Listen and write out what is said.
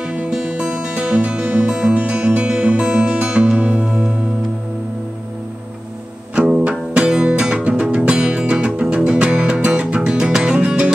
(no speech)